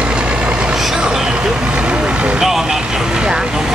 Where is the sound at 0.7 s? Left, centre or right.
Centre.